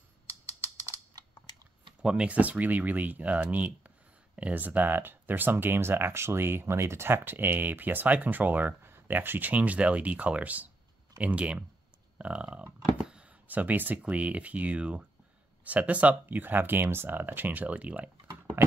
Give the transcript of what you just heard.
What makes this really, really neat is that there's some games that actually, when they detect a PS5 controller, they actually change the LED colors in-game. So basically, if you set this up, you could have games that change the LED light. I